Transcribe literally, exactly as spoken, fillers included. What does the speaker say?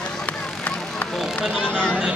Po fenomenalnym.